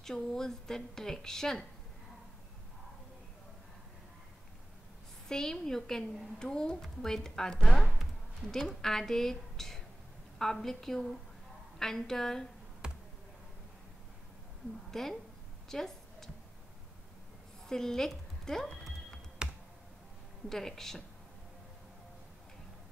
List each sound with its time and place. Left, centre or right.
0.0 s a woman's voice: centre
5.3 s a woman's voice: centre
12.8 s a sound: centre
14.9 s a woman's voice: centre
17.6 s a woman's voice: centre
19.4 s computer keyboard: centre
20.4 s a woman's voice: centre